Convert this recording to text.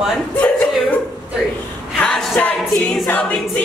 1, 2, 3. Hashtag Teens Helping Teens.